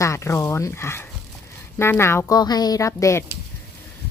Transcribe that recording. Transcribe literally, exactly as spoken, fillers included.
าศร้อนค่ะ หน้าหนาวก็ให้รับแดด